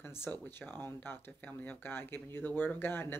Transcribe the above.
Consult with your own doctor, family of God, giving you the word of God.